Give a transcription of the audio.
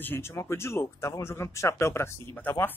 Gente, é uma coisa de louco. Estavam jogando chapéu pra cima, tava uma